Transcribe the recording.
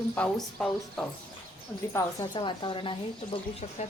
पाऊस पाऊस पाऊस, अगदी पावसाचं वातावरण आहे. तर बघू शकता.